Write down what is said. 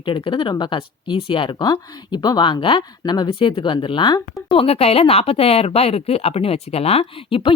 எடுக்கிறது ரொம்ப ஈஸியாக இருக்கும். இப்போ வாங்க நம்ம விஷயத்துக்கு வந்துடலாம். உங்கள் கையில் 45,000 ரூபாய் இருக்குது அப்படின்னு வச்சுக்கலாம். இப்போ.